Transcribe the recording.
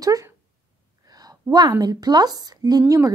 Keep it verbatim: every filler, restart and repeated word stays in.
واعمل plus لل numerator.